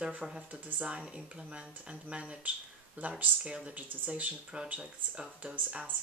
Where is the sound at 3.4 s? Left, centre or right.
Right.